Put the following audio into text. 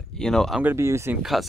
You know, I'm going to be using cut